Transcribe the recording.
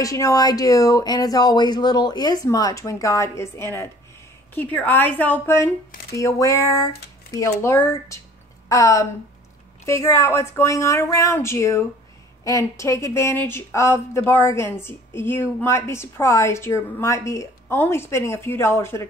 You know I do, and as always, little is much when God is in it. Keep your eyes open, be aware, be alert, figure out what's going on around you, and take advantage of the bargains. You might be surprised. You might be only spending a few dollars at a